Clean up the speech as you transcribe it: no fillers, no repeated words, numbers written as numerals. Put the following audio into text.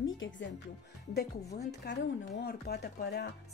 Mic exemplu de cuvânt care uneori poate părea.